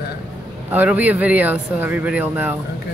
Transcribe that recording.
Oh, it'll be a video so everybody will know. Okay.